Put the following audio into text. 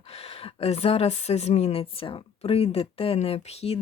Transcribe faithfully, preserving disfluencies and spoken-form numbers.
Е, Зараз все зміниться. Прийде те необхідне.